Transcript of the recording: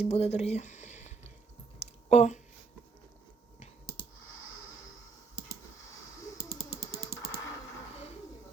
Буде, друзі. О.